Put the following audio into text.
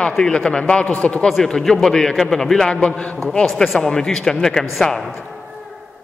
Életemen változtatok azért, hogy jobban éljek ebben a világban, akkor azt teszem, amit Isten nekem szánt.